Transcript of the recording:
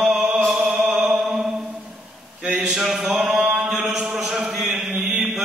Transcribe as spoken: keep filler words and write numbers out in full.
Και εισελθών ο άγγελος προς αυτήν είπε.